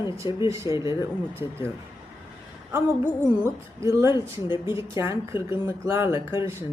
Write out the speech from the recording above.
İçe bir şeyleri umut ediyor. Ama bu umut yıllar içinde biriken kırgınlıklarla karışınca.